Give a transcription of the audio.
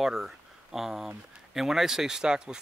Water. And when I say stocked with